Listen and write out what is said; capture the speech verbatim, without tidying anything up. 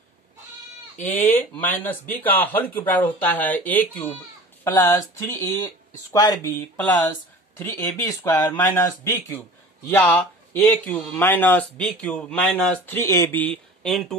A minus B का whole cube बराबर होता है a cube plus three a square b plus three a b square minus b cube या a cube minus b cube minus three a b into.